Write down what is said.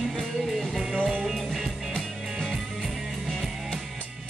Never know.